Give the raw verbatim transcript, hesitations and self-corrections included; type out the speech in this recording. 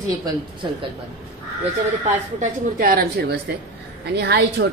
हे पण संकल्पना, याच्यामध्ये पाच फुटाची मूर्ती आरामशीर बसते आणि हाही छोटा.